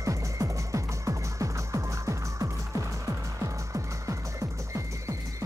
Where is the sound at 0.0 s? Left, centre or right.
Right.